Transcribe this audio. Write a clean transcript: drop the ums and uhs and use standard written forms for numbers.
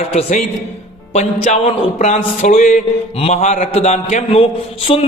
સહિત 55 ઉપરાંત સ્થળોએ મહા રક્તદાન કેમ્પનું સુંદર.